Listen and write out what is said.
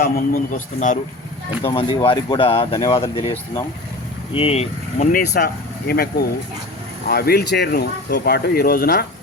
ముందుకు వస్తున్నారు ఎంతోమంది, వారికి కూడా ధన్యవాదాలు తెలియజేస్తున్నాం. ఈ మున్నీసా ఈమెకు ఆ వీల్ చైర్తో పాటు ఈ రోజున